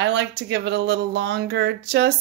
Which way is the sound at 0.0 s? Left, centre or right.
Right.